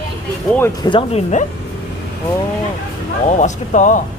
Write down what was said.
오, 게장도 있네? 어, 맛있겠다.